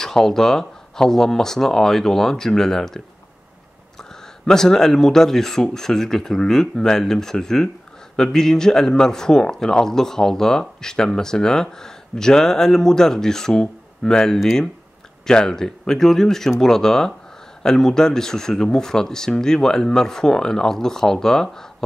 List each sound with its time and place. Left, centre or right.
0.0 s a man's voice: centre
4.5 s a man's voice: centre